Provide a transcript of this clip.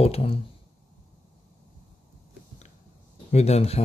Button. We then have